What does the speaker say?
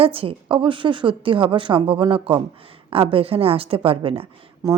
আছে। অবশ্য সত্যি হবার সম্ভাবনা কম, আব্বা এখানে আসতে পারবে না।